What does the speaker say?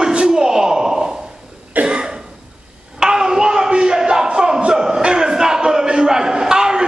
With you all. I don't want to be at that function if it's not going to be right. I